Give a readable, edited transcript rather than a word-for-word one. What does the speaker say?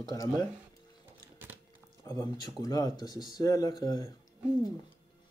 Karamell. Aber mit Schokolade, das ist sehr lecker.